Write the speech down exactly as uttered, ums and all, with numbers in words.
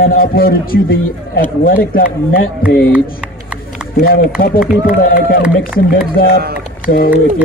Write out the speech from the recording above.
Uploaded to the athletic dot net page. We have a couple people that kind of mix some bibs up, so if you